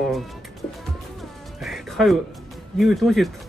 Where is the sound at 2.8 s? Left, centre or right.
Centre.